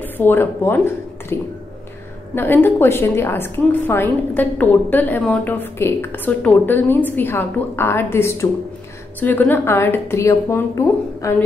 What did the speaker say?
4 upon 3. Now in the question they asking find the total amount of cake. So total means we have to add these two. So we're going to add 3 upon 2 and